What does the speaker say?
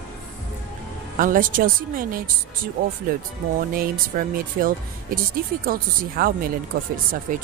Unless Chelsea manage to offload more names from midfield, it is difficult to see how Milinkovic-Savic